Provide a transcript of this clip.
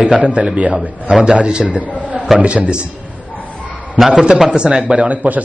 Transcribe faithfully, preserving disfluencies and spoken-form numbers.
কাটেন তাহলে বিয়ে হবে। আমার জাহাজি ছেলেদের কন্ডিশন দিচ্ছে, না করতে পারতেছেন একবারে, অনেক পয়সা।